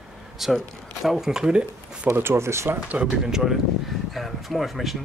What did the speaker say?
So that will conclude it for the tour of this flat. I hope you've enjoyed it, and for more information,